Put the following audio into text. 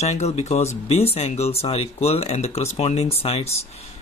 Triangle because base angles are equal and the corresponding sides.